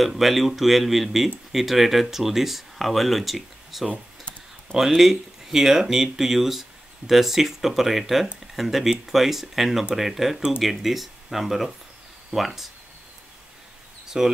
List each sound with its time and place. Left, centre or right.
0.0 s speech: centre
14.2 s speech: centre